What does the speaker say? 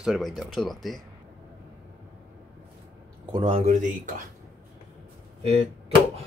撮ればいいんだろう。ちょっと待って。このアングルでいいか。